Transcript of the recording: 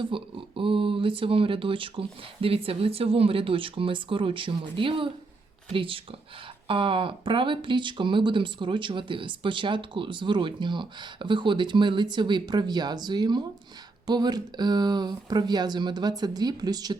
В лицьовому рядочку. Дивіться, в лицьовому рядочку ми скорочуємо ліве плічко, а праве плічко ми будемо скорочувати спочатку зворотнього. Виходить, ми лицьовий пров'язуємо, пров'язуємо 22 плюс 4.